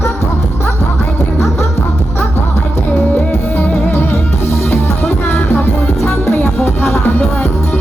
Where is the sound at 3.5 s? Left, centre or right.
Left.